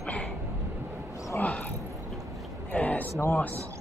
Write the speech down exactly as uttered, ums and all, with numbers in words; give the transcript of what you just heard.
Oh, yeah, it's nice.